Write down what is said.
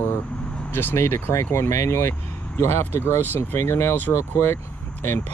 Or just need to crank one manually, you'll have to grow some fingernails real quick and